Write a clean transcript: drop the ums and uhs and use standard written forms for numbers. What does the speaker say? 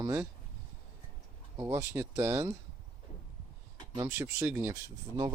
Mamy. O, właśnie ten nam się przygnie w nowej.